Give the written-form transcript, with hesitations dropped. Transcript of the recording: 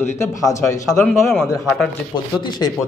পদ্ধতিতে ভাঁজ হয়। সাধারণভাবে আমাদের হাঁটার যে পদ্ধতি সেই পদ্ধতি।